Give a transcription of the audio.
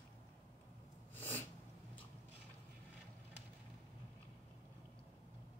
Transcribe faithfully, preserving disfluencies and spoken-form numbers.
(no speech)